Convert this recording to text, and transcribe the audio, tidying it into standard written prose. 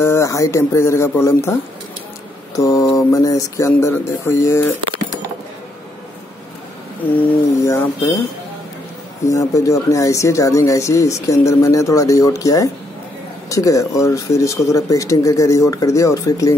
High temperature का problem था। तो मैंने इसके अंदर देखो ये यहाँ पे जो अपनी आईसी है, चार्जिंग आईसी, इसके अंदर मैंने थोड़ा रीहोट किया है, ठीक है। और फिर इसको थोड़ा पेस्टिंग करके रीहोट कर दिया और फिर क्लीन।